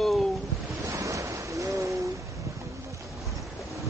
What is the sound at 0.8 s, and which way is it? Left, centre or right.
Ocean, right.